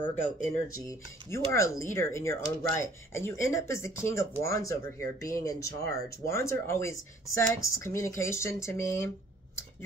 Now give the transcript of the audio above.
Virgo energy. You are a leader in your own right. And you end up as the King of Wands over here, being in charge. Wands are always sex, communication to me.